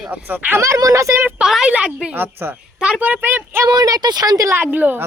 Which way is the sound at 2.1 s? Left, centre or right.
Right.